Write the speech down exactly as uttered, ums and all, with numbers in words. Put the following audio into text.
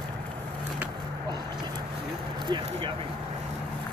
Oh, yeah, you got me.